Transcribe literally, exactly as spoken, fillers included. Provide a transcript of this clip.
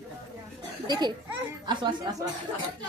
দেখে। আসো আসো আসো আসো।